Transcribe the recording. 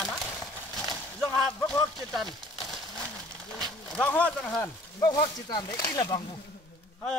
Zong ha, bak hok chitan. Zong ho zong han, bak hok chitan de ila bang bu. Ha,